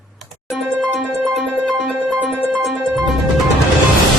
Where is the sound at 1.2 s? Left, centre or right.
Right.